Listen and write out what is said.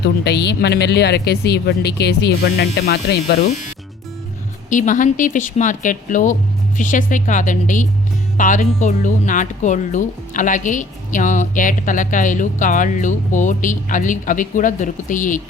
ఉంటాయి. మనం వెళ్ళి అర కేజీ ఇవ్వండి, కేజీ ఇవ్వండి అంటే మాత్రం ఇవ్వరు. ఈ మహంతి ఫిష్ మార్కెట్లో ఫిషెసే కాదండి, పారంకోళ్ళు, నాటుకోళ్ళు, అలాగే ఏట తలకాయలు, కాళ్ళు, బోటి అవి కూడా దొరుకుతాయి.